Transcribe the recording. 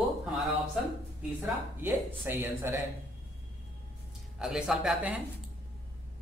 हमारा ऑप्शन तीसरा ये सही आंसर है। अगले सवाल पे आते हैं।